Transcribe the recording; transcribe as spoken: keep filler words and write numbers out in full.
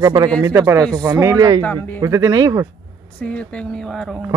Para comida para su familia. Y también. ¿Usted tiene hijos? Sí, yo tengo mi varón.